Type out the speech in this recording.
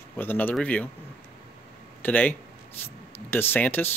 with another review. Today, it's DeSantis.